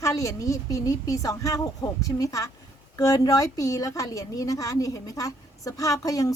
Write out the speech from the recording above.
คะเหรียญนี้ปีนี้ปี 2566 ใช่ไหมคะ เกิน100 ปีแล้วค่ะเหรียญนี้นะคะ นี่เห็นไหมคะ สภาพเขายัง